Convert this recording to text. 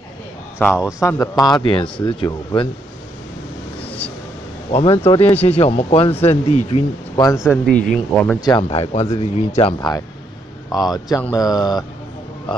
早上的8点19分，我们昨天谢谢我们关圣帝君，关圣帝君，我们降牌，关圣帝君降牌，啊，降了。